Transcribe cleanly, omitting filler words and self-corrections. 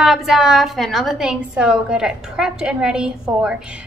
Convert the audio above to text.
Knobs off and all the things, so got it prepped and ready for